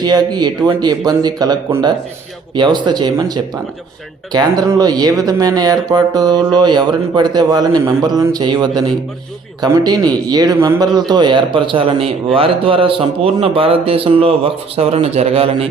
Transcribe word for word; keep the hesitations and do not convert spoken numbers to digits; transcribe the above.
షియాకి ఎటువంటి ఇబ్బంది కలగకుండా వ్యవస్థ చేయమని చెప్పాను. కేంద్రంలో ఏ విధమైన ఏర్పాటులో ఎవరిని పడితే వాళ్ళని మెంబర్లను చేయవద్దని, కమిటీని ఏడు మెంబర్లతో ఏర్పరచాలని, వారి ద్వారా సంపూర్ణ భారతదేశంలో వక్ఫ్ సవరణ జరగాలని.